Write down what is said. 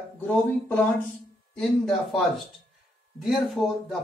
Growing plants in the forest. Therefore, the